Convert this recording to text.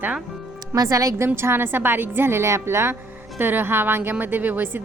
आता मसाला एकदम छान असा बारीक झालेला आहे आपला. तर हा वांग्यामध्ये व्यवस्थित.